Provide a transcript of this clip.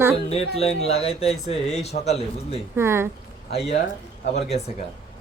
Net line লাগাইতে আইছে এই সকালে, বুঝলি? হ্যাঁ। আইয়া আবার গেছে গা।